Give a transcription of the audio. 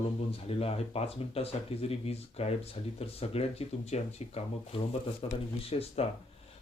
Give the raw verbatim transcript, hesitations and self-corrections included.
अवलंबून झालेला आहे. पाच मिनिटासाठी जरी वीज गायब झाली तर सगळ्यांची, तुमची आमची कामं खोळंबत असतात आणि विशेषतः.